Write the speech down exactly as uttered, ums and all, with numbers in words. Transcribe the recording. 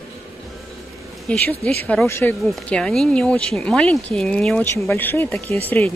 Еще здесь хорошие губки. Они не очень маленькие, не очень большие, такие средние.